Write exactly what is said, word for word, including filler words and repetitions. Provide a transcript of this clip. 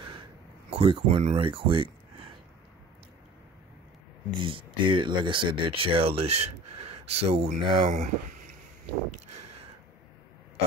Quick one, right quick. They're, like I said, they're childish. So now